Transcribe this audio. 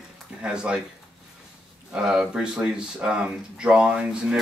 It has like Bruce Lee's drawings and